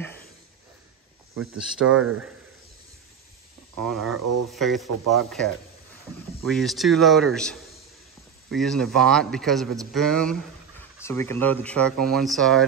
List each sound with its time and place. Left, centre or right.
1.6 s speech: centre
1.9 s speech: right
3.8 s speech: centre